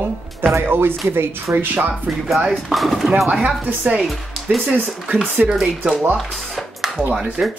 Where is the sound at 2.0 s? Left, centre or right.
Centre.